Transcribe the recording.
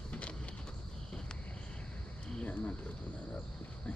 Yeah, I meant to open that up.